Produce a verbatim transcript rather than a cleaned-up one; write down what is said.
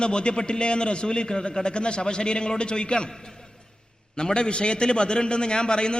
ബോധ്യപ്പെട്ടില്ലേ എന്ന് റസൂല് കിടക്കുന്ന ശവശരീരങ്ങളോട് ചോദിക്കണം. നമ്മുടെ വിഷയത്തിൽ ബദറുണ്ടെന്ന് ഞാൻ പറയുന്നത്.